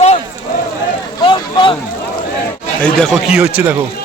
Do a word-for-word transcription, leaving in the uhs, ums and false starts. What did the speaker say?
এই দেখো কি হচ্ছে দেখো।